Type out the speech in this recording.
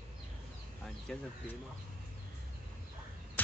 Nikianza kulima.